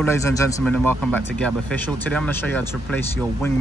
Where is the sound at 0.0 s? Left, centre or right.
Centre.